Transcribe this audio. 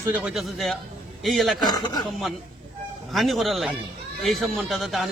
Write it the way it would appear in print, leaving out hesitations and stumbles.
কইতাছে যে এই এলাকার সম্মান হানি করার লাগে, এই সম্মানটা যাতে হানি।